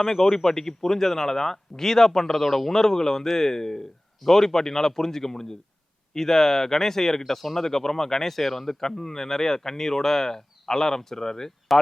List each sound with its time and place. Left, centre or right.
0.0 s a man's voice: centre